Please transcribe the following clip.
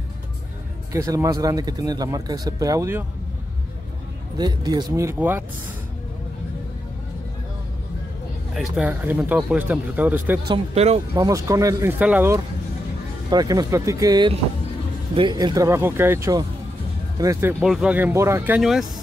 Que es el más grande que tiene la marca SP Audio, de 10.000 watts. Ahí está alimentado por este amplificador Stetsom, pero vamos con el instalador para que nos platique él del trabajo que ha hecho en este Volkswagen Bora. ¿Qué año es?